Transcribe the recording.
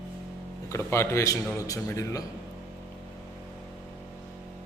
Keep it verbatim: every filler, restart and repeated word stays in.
ఇక్కడ పార్టివేషన్ చూడవచ్చు మిడిల్లో.